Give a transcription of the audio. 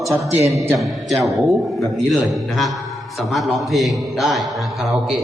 ชัดเจนแจ่มแจ๋วแบบนี้เลยนะฮะสามารถร้องเพลงได้นะคาราโอเกะ